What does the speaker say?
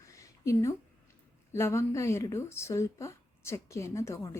ಇನ್ನು ಲವಂಗ 2, ಸ್ವಲ್ಪ ಚಕ್ಕೆಯನ್ನು ತೊಗೊಂಡಿದ್ದೀನಿ.